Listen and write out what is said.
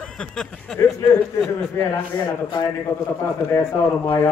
Yksi lyhyt kysymys vielä ennen kuin päästään teidät saunomaan. Ja